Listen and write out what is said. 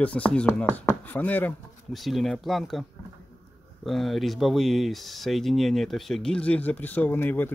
Соответственно, снизу у нас фанера, усиленная планка, резьбовые соединения, это все гильзы, запрессованные в эту